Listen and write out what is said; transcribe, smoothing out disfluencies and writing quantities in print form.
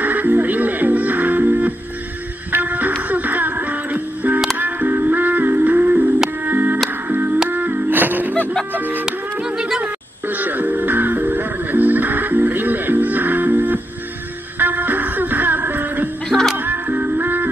Remix. Aku suka.